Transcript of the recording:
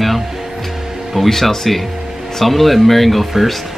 Now, but we shall see. So I'm gonna let Marion go first.